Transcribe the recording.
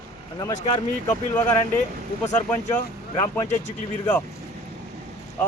नमस्कार, मी कपिल वगारांडे, उपसरपंच, ग्रामपंचायत चिखली वीरगाव.